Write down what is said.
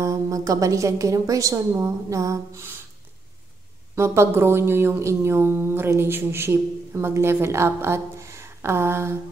Magkabalikan kayo ng person mo na mapag-grow nyo yung inyong relationship, mag-level up at